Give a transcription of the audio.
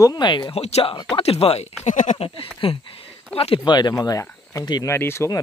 Xuống này hỗ trợ quá tuyệt vời. Quá tuyệt vời rồi mọi người ạ. Anh Thìn này đi xuống là.